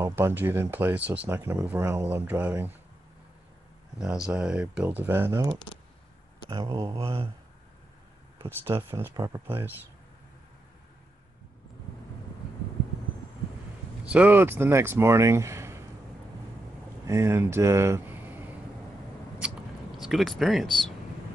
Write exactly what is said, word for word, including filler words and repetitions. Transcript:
I'll bungee it in place so it's not gonna move around while I'm driving. And as I build the van out, I will uh, put stuff in its proper place. So it's the next morning, and uh, it's a good experience.